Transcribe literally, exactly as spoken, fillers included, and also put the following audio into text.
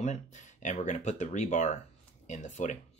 And we're gonna put the rebar in the footing.